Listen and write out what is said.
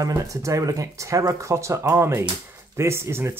Today we're looking at Terracotta Army. This is an